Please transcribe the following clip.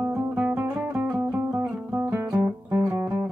(no speech)